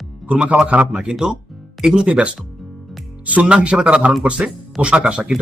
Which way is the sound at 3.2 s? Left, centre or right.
Right.